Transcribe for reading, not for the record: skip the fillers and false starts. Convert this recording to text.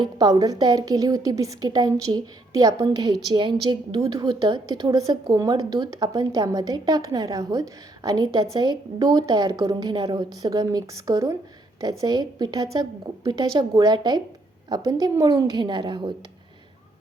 एक पावडर तयार केली होती बिस्किटांची, ती आपण घ्यायची आहे आणि जे दूध होतं ते थोडंसं कोमट दूध आपण त्यामध्ये टाकणार आहोत आणि त्याचा एक डो तयार करून घेणार आहोत. सगळं मिक्स करून त्याचा एक पिठाच्या गोळ्या टाईप आपण ते मळून घेणार आहोत.